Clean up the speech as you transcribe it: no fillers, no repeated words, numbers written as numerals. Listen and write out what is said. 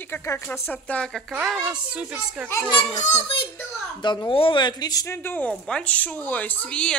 Какая красота, какая у вас суперская комната. Это новый дом. Да, новый, отличный дом, большой, светлый.